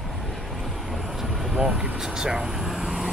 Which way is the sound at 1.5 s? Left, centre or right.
Centre.